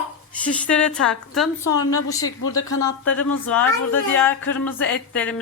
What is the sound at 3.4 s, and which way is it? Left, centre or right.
Speech, centre.